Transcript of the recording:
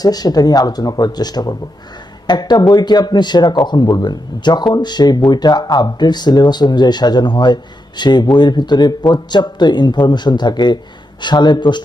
সেটা নিয়ে আলোচনা করার চেষ্টা করব। একটা বইকে আপনি সেরা কখন বলবেন? যখন সেই বইটা আপডেট সিলেবাস অনুযায়ী সাজানো হয়, সেই বইয়ের ভিতরে পর্যাপ্ত ইনফরমেশন থাকে, সালের প্রশ্ন।